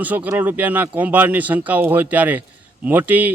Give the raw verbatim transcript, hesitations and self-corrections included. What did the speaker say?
ત્રણસો કરોડ રૂપિયાના કૌભાંડની શંકાઓ હોય ત્યારે મોટી.